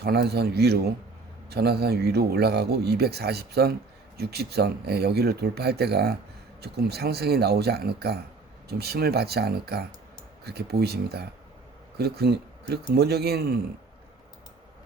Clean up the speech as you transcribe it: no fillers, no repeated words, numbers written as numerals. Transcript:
전환선 위로 올라가고 240선, 60선 여기를 돌파할 때가 조금 상승이 나오지 않을까, 좀 힘을 받지 않을까 그렇게 보이십니다. 그리고 근본적인.